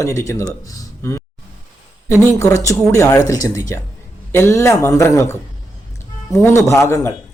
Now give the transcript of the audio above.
പറഞ്ഞിരിക്കുന്നത്. ഇനിയും കുറച്ചുകൂടി ആഴത്തിൽ ചിന്തിക്കാം. എല്ലാ മന്ത്രങ്ങൾക്കും 3 ഭാഗങ്ങൾ.